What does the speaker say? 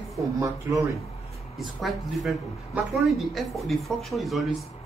From Maclaurin is quite different from Maclaurin. The function is always